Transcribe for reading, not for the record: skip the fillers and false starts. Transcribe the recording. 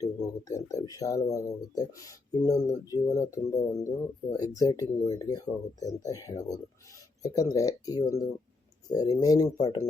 ಹೋಗುತ್ತೆ ಅಂತ, ವಿಶಾಲವಾಗಿ ಹೋಗುತ್ತೆ. ಇನ್ನೊಂದು ಜೀವನ ತುಂಬ ಒಂದು ಎಕ್ಸೈಟಿಂಗ್ ಮೂಮೆಂಟ್ಗೆ ಹೋಗುತ್ತೆ ಅಂತ ಹೇಳ್ಬೋದು. ಯಾಕಂದರೆ ಈ ಒಂದು ರಿಮೈನಿಂಗ್ ಪಾರ್ಟನ್ನು.